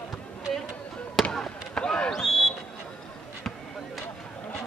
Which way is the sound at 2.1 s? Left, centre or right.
Centre.